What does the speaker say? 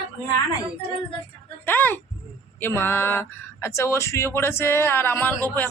না না। তাই? এ মা, আচ্ছা ও শুয়ে পড়েছে আর আমার গপু।